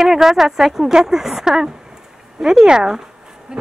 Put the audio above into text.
Her gloves out so I can get this on video.